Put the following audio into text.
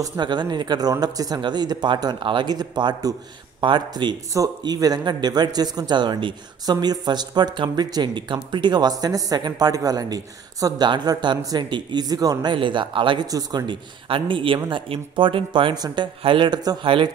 చూస్తున్నారు కదా, నేను ఇక్కడ రౌండ్ అప్ చేశాను కదా, ఇది పార్ట్ 1, అలాగే ఇది part 2, part 3. So ఈ విధంగా డివైడ్ చేసుకుని చదవండి. సో మీరు first part complete చేయండి, కంప్లీట్గా వస్తేనే సెకండ్ పార్ట్కి వెళ్ళండి. సో దాంట్లో టర్మ్స్ ఏంటి, ఈజీగా ఉన్నాయి లేదా అలాగే చూసుకోండి. అన్నీ ఏమైనా ఇంపార్టెంట్ పాయింట్స్ ఉంటే హైలైటర్తో హైలైట్.